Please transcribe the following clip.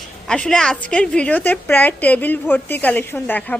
আসলে আজকের ভিডিওতে প্রায় টেবিল ভর্তি কালেকশন দেখাবো।